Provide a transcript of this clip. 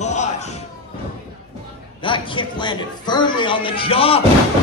Gosh. That kick landed firmly on the jaw.